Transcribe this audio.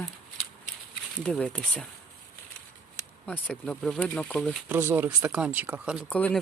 Дивитися. Ось як добре видно, коли в прозорих стаканчиках, а коли не.